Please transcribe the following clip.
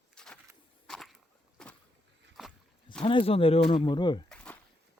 산에서 내려오는 물을.